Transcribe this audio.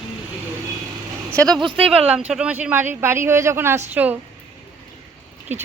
সে তো বুঝতেই পারলাম, ছোটো মাসির বাড়ি হয়ে যখন আসছো। কিছু।